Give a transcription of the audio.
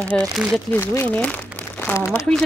حويجات اللي زوينين، ها هما حويجات.